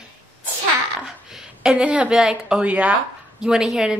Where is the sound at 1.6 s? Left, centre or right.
Right.